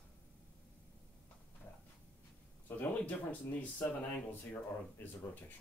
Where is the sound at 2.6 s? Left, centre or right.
Left.